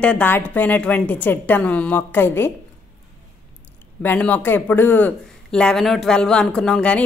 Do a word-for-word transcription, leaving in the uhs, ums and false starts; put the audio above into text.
దాటిపోయినటువంటి చెట్టు అను మొక్క ఇది. బెండ మొక్క ఎప్పుడు లెవెన్ ట్వెల్వ్ అనుకున్నాం కానీ.